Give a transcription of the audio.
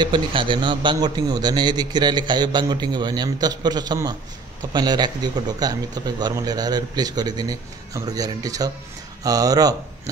पनि खाँदैन, बाङ्गोटिङ्गो हुँदैन। यदि किराले खायो, बाङ्गोटिङ्गो भयो भने हामी 10 वर्षसम्म तपाईँलाई राखिदिएको ढोका हामी तपाईँको घरमा लिएर आएर रिप्लेस गरिदिने हाम्रो ग्यारेन्टी छ। र।